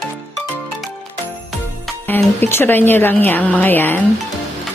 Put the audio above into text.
And picturean nyo lang niya ang mga yan.